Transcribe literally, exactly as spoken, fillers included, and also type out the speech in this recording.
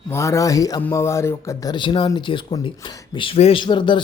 వారాహి అమ్మవారి యొక్క దర్శనాన్ని చేసుకోండి. విశ్వేశ్వర దర్శనం.